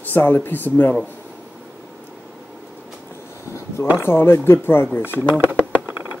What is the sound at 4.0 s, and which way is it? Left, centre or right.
Speech, left.